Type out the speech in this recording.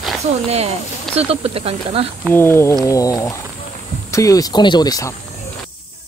そうね、ツートップって感じかな。おー。という彦根城でした。